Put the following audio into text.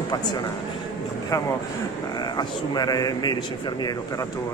Occupazionale. Dobbiamo assumere medici, infermieri, operatori.